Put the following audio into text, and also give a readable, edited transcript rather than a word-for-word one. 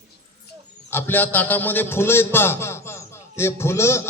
आपल्या ताटामध्ये फुलं आहेत पहा, ते फुलं.